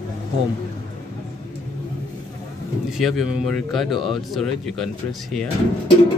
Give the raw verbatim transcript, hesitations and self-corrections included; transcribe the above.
Home. If you have your memory card or out storage, you can press here.